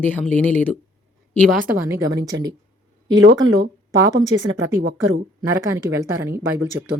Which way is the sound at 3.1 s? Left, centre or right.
Right.